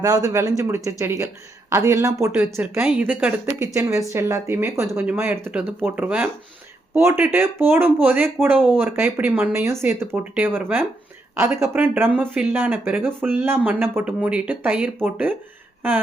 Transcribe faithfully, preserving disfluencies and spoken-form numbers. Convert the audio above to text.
அதாவது விளைஞ்சு முடித்த செடிகள் அதையெல்லாம் போட்டு வச்சுருக்கேன். இதுக்கடுத்து கிச்சன் வேஸ்ட் எல்லாத்தையுமே கொஞ்சம் கொஞ்சமாக எடுத்துகிட்டு வந்து போட்டுருவேன். போட்டுட்டு போடும் போதே கூட ஒவ்வொரு கைப்பிடி மண்ணையும் சேர்த்து போட்டுகிட்டே வருவேன். அதுக்கப்புறம் ட்ரம்மு ஃபில்லான பிறகு ஃபுல்லாக மண்ணை போட்டு மூடிட்டு தயிர் போட்டு.